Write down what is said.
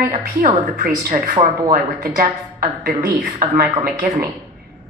Appeal of the priesthood for a boy with the depth of belief of Michael McGivney.